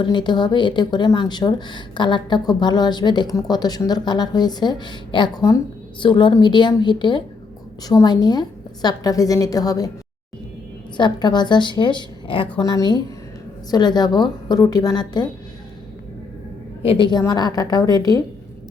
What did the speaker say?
নিতে হবে, এতে করে মাংসর কালারটা খুব ভালো আসবে। দেখুন কত সুন্দর কালার হয়েছে। এখন চুলোর মিডিয়াম হিটে সময় নিয়ে চাপটা ভেজে নিতে হবে। চাপটা ভাজা শেষ। এখন আমি চলে যাব রুটি বানাতে। এদিকে আমার আটাটাও রেডি।